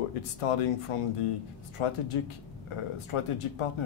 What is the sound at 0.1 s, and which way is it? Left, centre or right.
Speech, left.